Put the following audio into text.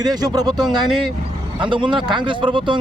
తెలుగుదేశం ప్రభుత్వం కానీ, అంతకుముందు కాంగ్రెస్ ప్రభుత్వం.